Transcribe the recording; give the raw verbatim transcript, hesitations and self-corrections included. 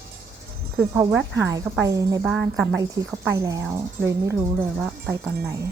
คือพอแวบหายเข้าไปในบ้านกลับมาอีกทีเขาไปแล้ว เลยไม่รู้เลยว่าไปตอนไหน